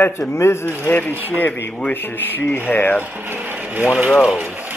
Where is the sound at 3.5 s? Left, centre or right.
Right.